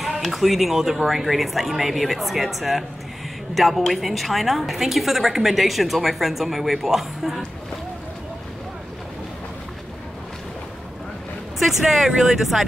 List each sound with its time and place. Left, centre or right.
0.2 s a woman's voice: centre
12.0 s a woman's voice: centre